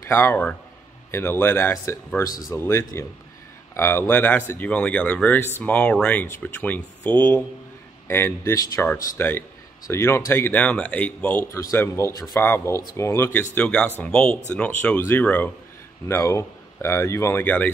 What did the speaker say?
Power in a lead acid versus a lithium. Lead acid, you've only got a very small range between full and discharge state. So you don't take it down to 8 volts or 7 volts or 5 volts going, look, it's still got some volts. It don't show zero. No, you've only got a